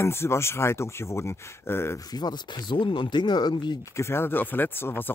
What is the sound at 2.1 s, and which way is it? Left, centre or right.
Speech, left.